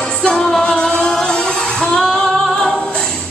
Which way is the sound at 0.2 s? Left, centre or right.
Centre.